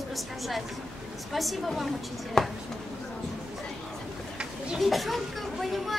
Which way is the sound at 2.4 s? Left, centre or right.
Centre.